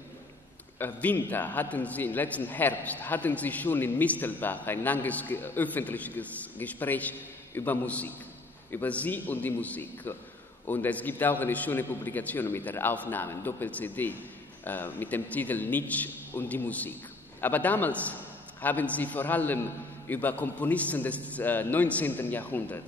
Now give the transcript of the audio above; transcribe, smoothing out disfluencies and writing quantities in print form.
Winter hatten Sie, im letzten Herbst, hatten Sie schon in Mistelbach ein langes öffentliches Gespräch über Musik, über Sie und die Musik. Und es gibt auch eine schöne Publikation mit der Aufnahme, Doppel-CD, mit dem Titel Nietzsche und die Musik. Aber damals haben Sie vor allem über Komponisten des 19. Jahrhunderts.